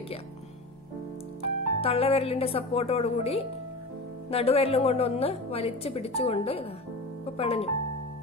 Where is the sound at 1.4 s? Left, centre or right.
Left.